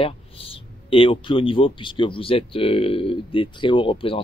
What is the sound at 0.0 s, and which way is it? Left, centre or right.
Speech, left.